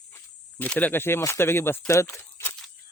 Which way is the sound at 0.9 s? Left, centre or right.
Left.